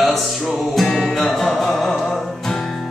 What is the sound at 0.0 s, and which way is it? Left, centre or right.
Music, centre.